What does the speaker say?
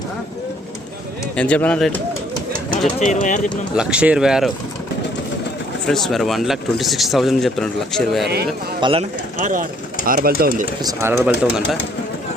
ఎంత చెప్తున్నారు రేటు? 1,26 చెప్పినాం. 1,26,000. ఫ్రెండ్స్, మరి 1,26,000 చెప్తున్నాడు, 1,26,000. పళ్ళన? 6 6. ఆరు బలతో ఉంది ఫ్రెండ్స్, ఆరు ఆరు బలతో ఉందంట.